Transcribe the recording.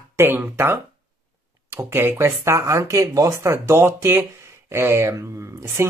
Attenta, ok? Questa anche vostra dote